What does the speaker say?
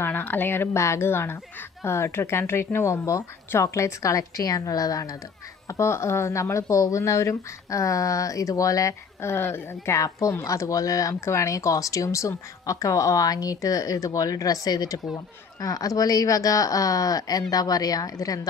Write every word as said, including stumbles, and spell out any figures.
കാണാം, അല്ലെങ്കിൽ ഒരു ബാഗ് കാണാം. ട്രിക്ക് ആൻഡ് ട്രീറ്റിന് പോകുമ്പോൾ ചോക്ലേറ്റ്സ് കളക്ട് ചെയ്യാനുള്ളതാണത്. അപ്പോൾ നമ്മൾ പോകുന്നവരും ഇതുപോലെ ക്യാപ്പും അതുപോലെ നമുക്ക് വേണമെങ്കിൽ കോസ്റ്റ്യൂംസും ഒക്കെ വാങ്ങിയിട്ട് ഇതുപോലെ ഡ്രസ്സ് ചെയ്തിട്ട് പോവാം. അതുപോലെ ഈ വക എന്താ പറയുക, ഇതിനെന്താ.